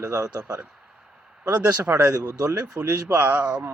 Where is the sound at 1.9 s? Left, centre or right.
Right.